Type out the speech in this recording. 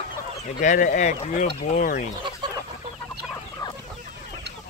I gotta act real boring.